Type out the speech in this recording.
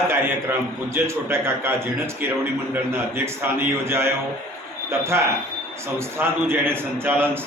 કાર્યક્રમ પૂજ્ય છોટા કાકા જીણજ કેળવણી મંડળના અધ્યક્ષ સ્થાને યોજાયો તથા સંસ્થાનું જેણે સંચાલન.